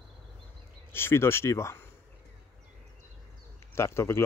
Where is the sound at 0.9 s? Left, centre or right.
Left.